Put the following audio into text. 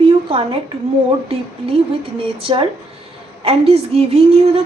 You connect more deeply with nature and is giving you the